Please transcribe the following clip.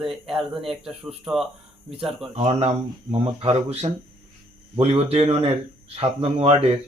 এর জন্য একটা সুষ্ঠু বিচার করে। আমার নাম মোহাম্মদ ফারুক হোসেন, বলিভদ্র ইউনিয়নের ৭ নং ওয়ার্ডের।